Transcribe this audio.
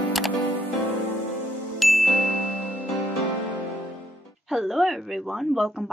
Hello everyone, welcome